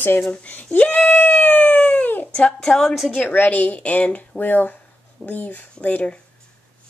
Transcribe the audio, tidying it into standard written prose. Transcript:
Save him. Yay! Tell him to get ready and we'll leave later.